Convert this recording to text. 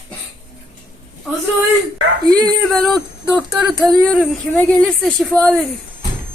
Azrail. İyi iyi, ben o doktoru tanıyorum. Kime gelirse şifa verir.